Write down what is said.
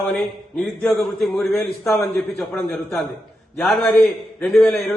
నిరుద్యోగ భృతి 3,000 ఇస్తామని చెప్పి చెప్పడం జరుగుతుంది. జనవరి 2020.